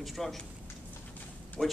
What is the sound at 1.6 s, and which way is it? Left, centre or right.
Speech, centre.